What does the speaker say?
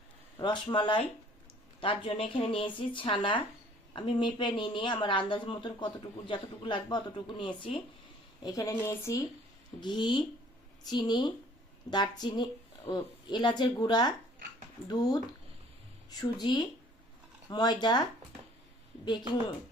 রসমালাই। তার জন্য এখানে নিয়েছি ছানা। আমি মেপে নিইনি, আমার আন্দাজ মতন কতটুকু যতটুকু লাগবে অতটুকু নিয়েছি। এখানে নিয়েছি ঘি, চিনি, দারচিনি, এলাচের গুঁড়া, দুধ, সুজি, ময়দা, বেকিং।